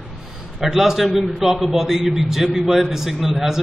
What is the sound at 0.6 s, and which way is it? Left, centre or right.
A man's voice, centre.